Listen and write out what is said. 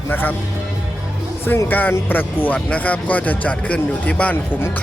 นะครับ ซึ่งการประกวดนะครับก็จะจัดขึ้นอยู่ที่บ้านขุม